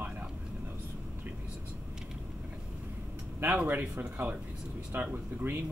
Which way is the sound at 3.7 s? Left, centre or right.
Right.